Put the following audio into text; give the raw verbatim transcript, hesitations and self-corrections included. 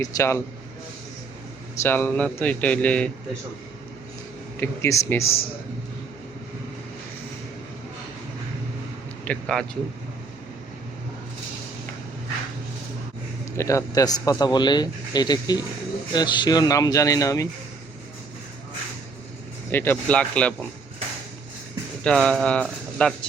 চাল, চাল না তো, এটা হইলে এটা কিশমিশ, এটা কাজু, এটা তেজপাতা বলে। এটা কি শিওর নাম জানি না আমি। এটা ব্ল্যাক লেমন, এটা দারচিনি।